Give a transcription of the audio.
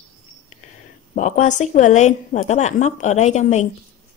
Bỏ qua xích vừa lên và các bạn móc ở đây cho mình.